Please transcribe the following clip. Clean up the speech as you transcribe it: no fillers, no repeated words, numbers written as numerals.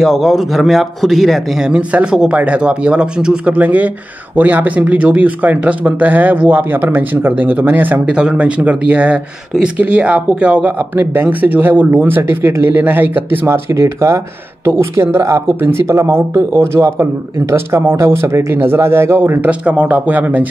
होगा और उस घर में आप खुद ही रहते हैं, mean self occupied है, तो आप ये वाला ऑप्शन चूज कर लेंगे। और यहाँ पे सिंपली जो भी उसका इंटरेस्ट बनता है वो आप यहाँ पर मेंशन कर देंगे। तो मैंने यहाँ 70,000 मेंशन कर दिया है। तो इसके लिए आपको क्या होगा, अपने बैंक से जो है वो लोन सर्टिफिकेट ले लेना है 31 मार्च की डेट का। तो उसके अंदर आपको प्रिंसिपल अमाउंट और जो आपका इंटरेस्ट का अमाउंट है वो सेपरेटली नजर आ जाएगा और इंटरेस्ट का अमाउंट आपको यहाँ पे मेंशन।